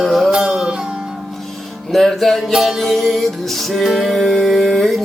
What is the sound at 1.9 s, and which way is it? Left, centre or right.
Music, centre.